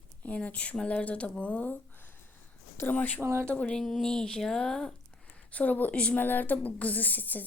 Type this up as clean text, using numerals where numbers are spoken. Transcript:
Yenə düşmələrdə də bu. Dırmaşmalarda bu ninja. Sonra bu üzmələrdə bu qızı seçəcəm.